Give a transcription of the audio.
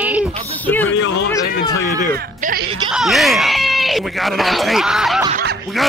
The video won't end until you do. There you go! Yeah! We got it on tape. We got